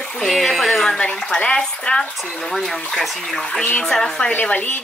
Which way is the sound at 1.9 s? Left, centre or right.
Left.